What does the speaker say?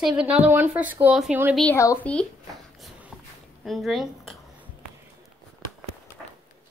Save another one for school if you want to be healthy. And drink.